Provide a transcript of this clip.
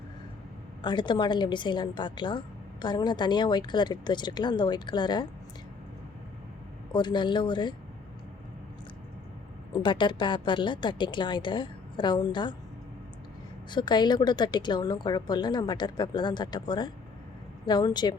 அடுத்த மாடல் எப்படி செய்யலான்னு பார்க்கலாம். பாருங்கள், நான் தனியாக ஒயிட் கலர் எடுத்து வச்சுருக்கலாம். அந்த ஒயிட் கலரை ஒரு நல்ல ஒரு பட்டர் பேப்பரில் தட்டிக்கலாம். இதை ரவுண்டாக. ஸோ கையில் கூட தட்டிக்கலாம், ஒன்றும் குழப்பம் இல்லை. நான் பட்டர் பேப்பரில் தான் தட்ட போகிறேன். Round shape.